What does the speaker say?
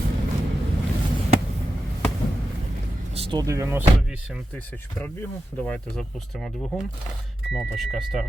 198 тисяч пробігу. Давайте запустимо двигун. Кнопочка старт.